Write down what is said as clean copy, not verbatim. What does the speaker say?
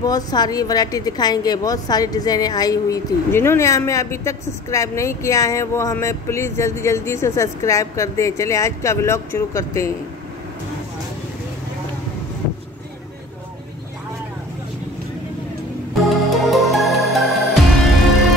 बहुत सारी वैरायटी दिखाएंगे, बहुत सारी डिज़ाइनें आई हुई थी। जिन्होंने हमें अभी तक सब्सक्राइब नहीं किया है वो हमें प्लीज़ जल्दी जल्दी से सब्सक्राइब कर दे। चलिए आज का व्लॉग शुरू करते हैं।